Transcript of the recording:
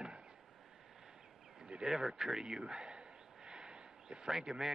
And did it ever occur to you that Frank the man